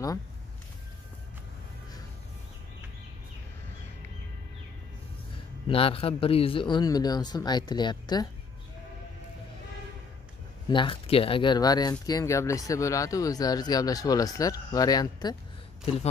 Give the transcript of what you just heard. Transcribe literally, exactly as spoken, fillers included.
Narxi bir yuz o'n million so'm aytilyapti. Naqdga, agar variantga ham gaplashsa bo'ladi, o'zlaringiz gaplashib olasizlar. Variantni telefon.